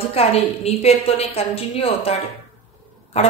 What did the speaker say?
అధికారి నీ పేరుతోనే కంటిన్యూ అవుతాడు.